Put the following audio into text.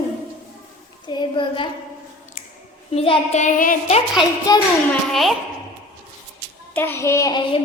ते बघा, मी जातो आहे आता खालचा रूम आहे. तर हे आहे.